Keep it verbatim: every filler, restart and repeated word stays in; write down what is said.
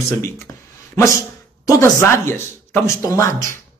Moçambique. Mas todas as áreas estamos tomados.